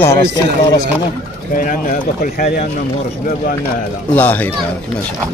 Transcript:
راس كاين في راس هنا. كاين عندنا هذا كل حالي، عندنا مهور شباب وعندنا هذا. الله يبارك ما شاء الله.